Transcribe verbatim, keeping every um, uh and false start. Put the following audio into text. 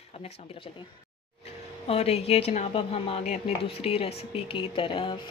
अब नेक्स्ट काम की तरफ चलते हैं। और ये जनाब अब हम आ गए अपनी दूसरी रेसिपी की तरफ।